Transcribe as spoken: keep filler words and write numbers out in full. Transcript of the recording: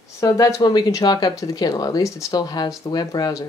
So that's one we can chalk up to the Kindle. At least it still has the web browser.